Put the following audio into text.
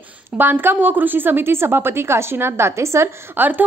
बांधकाम व कृषी समिती सभापती काशीनाथ दाते सर, अर्थ.